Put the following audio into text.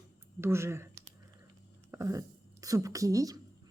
Дуже цупкий.